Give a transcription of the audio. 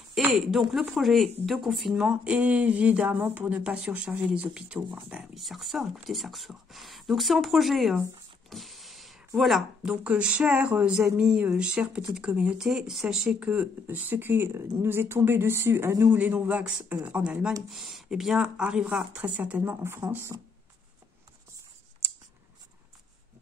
Et donc, le projet de confinement, évidemment, pour ne pas surcharger les hôpitaux. Ah ben oui, ça ressort, écoutez, ça ressort. Donc, c'est en projet. Voilà, donc, chers amis, chère petite communauté, sachez que ce qui nous est tombé dessus, à nous, les non-vax, en Allemagne, eh bien, arrivera très certainement en France.